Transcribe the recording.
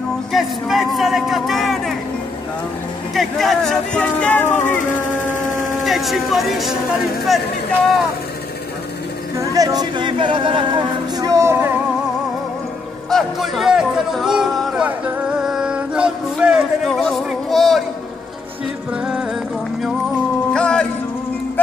Che spezza le catene, che caccia via i demoni, che ci guarisce dall'infermità, che ci libera dalla confusione. Accoglietelo dunque con fede nei vostri cuori. Cari.